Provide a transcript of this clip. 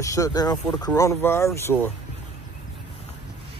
Shut down for the coronavirus or?